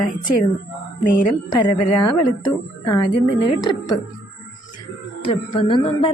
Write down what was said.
ആഴ്ചയായിരുന്നു. നേരം പരപരാ വെളുത്തു. ആദ്യം തന്നെ ഒരു ട്രിപ്പൊന്നും.